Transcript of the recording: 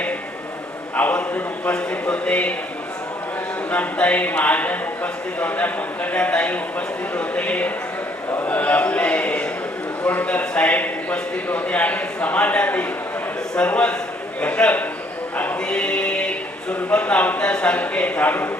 आवर्जून उपस्थित होते. पूनमताई महाजन उपस्थित होत्या, पंकजाताई उपस्थित होते, आपले कुरवडकर साहेब उपस्थित होते आणि समाजातील सर्वच घटक अगदी चुलबंद आवत्यासारखे झाडून.